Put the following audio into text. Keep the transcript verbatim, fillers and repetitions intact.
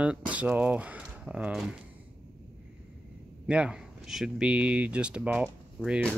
So, um, yeah, should be just about ready to